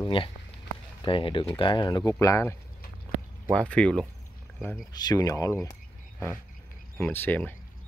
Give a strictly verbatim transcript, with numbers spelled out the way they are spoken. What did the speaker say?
Luôn nha. Cây này được cái là nó rút lá này, quá phiêu luôn, lá siêu nhỏ luôn nha. Đó. Mình xem này.